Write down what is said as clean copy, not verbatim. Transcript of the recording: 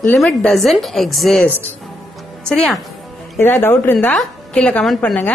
Limit doesn't exist. சரியா? ஏதாவது doubt இருந்தா கீழே கமெண்ட் பண்ணுங்க.